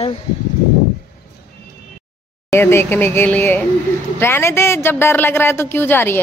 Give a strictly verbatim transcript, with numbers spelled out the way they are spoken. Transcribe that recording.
ये देखने के लिए। रहने दे, जब डर लग रहा है तो क्यों जा रही है?